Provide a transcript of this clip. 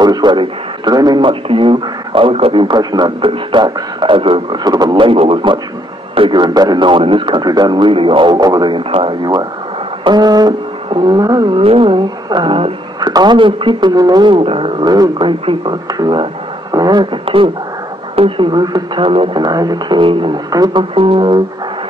Otis Redding. Do they mean much to you? I always got the impression that Stax as a sort of a label was much bigger and better known in this country than really all over the entire U.S. Not really. All those people you named are really great people to America, too. Especially Rufus Thomas and Isaac Hayes and the Staple Singers.